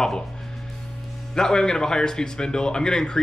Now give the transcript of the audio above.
That way I'm gonna have a higher speed spindle. I'm gonna increase